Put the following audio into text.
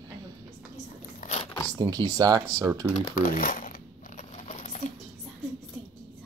I hope you get stinky socks. Stinky socks or Tutti Frutti? Stinky socks, stinky socks.